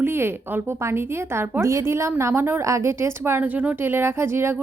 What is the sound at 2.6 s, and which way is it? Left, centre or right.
Speech, right.